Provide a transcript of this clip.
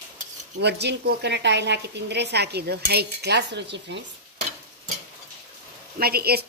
Virgin coconut oil ಹಾಕಿ ತಿಂದರೆ ಸಾಕಿದು high class ರುಚಿ friends. ಮತ್ತು ಎಷ್ಟು.